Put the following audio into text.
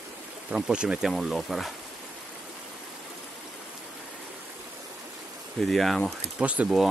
Tra un po' ci mettiamo all'opera. Vediamo, il posto è buono.